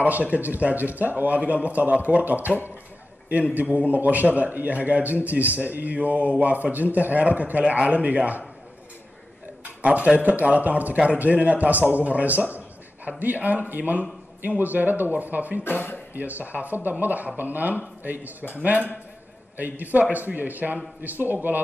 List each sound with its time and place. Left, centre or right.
0.0 s speech: right
9.8 s speech: right
15.6 s speech: left
16.2 s speech: right